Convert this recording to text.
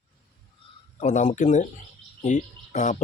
അപ്പോൾ നമുക്കിന്ന് ഈ ആപ്പ്.